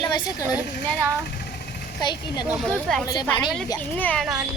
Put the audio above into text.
വിശക്കണ്. പിന്നെ ഞാൻ കഴിക്കില്ല, നമ്മള് പണിയില്ല. പിന്നെ വേണമല്ലോ.